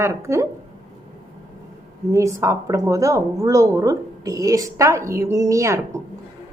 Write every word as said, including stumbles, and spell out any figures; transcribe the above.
இருக்குது. நீ சாப்பிடும்போது அவ்வளோ ஒரு டேஸ்ட்டாக எம்மியாக இருக்கும்.